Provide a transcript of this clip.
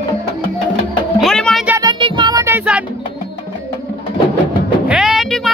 Monument Ndianda Ndig Mama ndeysaan. Ndig.